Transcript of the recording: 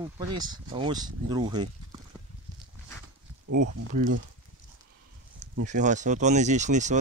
Приз, а ось другий. Ух, блін. Ніфіга себе, от вони зійшлися.